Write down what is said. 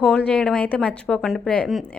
Hold చేయడం అయితే మర్చిపోకండి.